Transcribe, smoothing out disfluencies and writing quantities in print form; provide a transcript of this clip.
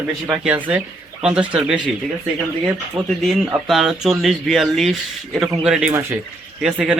বেশি পাখি আছে, 50টার বেশি, ঠিক আছে। এখান থেকে প্রতিদিন আপনার 40, 42 এরকম করে ডিম আসে, ঠিক আছে। এখানে।